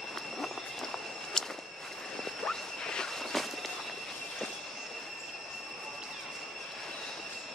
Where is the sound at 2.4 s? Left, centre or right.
Centre.